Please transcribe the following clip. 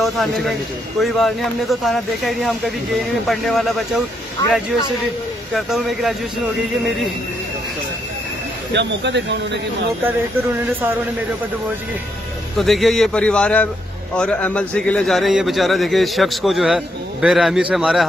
थाने में कोई बात नहीं, हमने तो थाना देखा ही नहीं, हम कभी गए नहीं। मैं पढ़ने वाला बच्चा हूँ, ग्रेजुएशन करता हूँ मैं, ग्रेजुएशन हो गई है मेरी। क्या मौका देखा उन्होंने कि मौका देखकर उन्होंने सारों ने मेरे ऊपर दबोच गए। तो देखिए ये परिवार है और एमएलसी के लिए जा रहे हैं। ये बेचारा देखिए इस शख्स को जो है बेरहमी से मारा है।